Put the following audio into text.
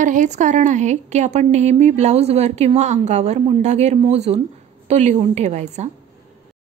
तर हेच कारण आहे की आपण नेहमी ब्लाऊजवर किंवा अंगावर मुंडाघेर मोजून तो लिहून ठेवायचा.